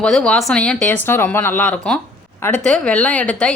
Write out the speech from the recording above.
போது வாசனையும் டேஸ்ட்டும் ரொம்ப நல்லாயிருக்கும். அடுத்து வெல்லம் எடுத்த.